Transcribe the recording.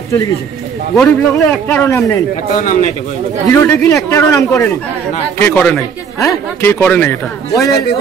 চলে গেছে। গরিব লোকলে একটারও নাম নেই, একটারও নাম নেই তো। জিরো টেকিন একটারও নাম করেনি। কে করে নাই? হ্যাঁ, কে করে নাই এটা?